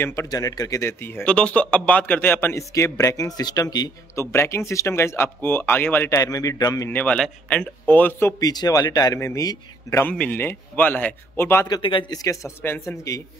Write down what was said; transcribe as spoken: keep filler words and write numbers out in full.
पर जनरेट करके देती है। तो दोस्तों अब बात करते हैं अपन इसके ब्रेकिंग सिस्टम की। तो braking system guys आपको आगे वाले टायर में भी ड्रम मिलने वाला है एंड ऑल्सो पीछे वाले टायर में भी ड्रम मिलने वाला है। और बात करते हैं गाइस इसके सस्पेंशन की।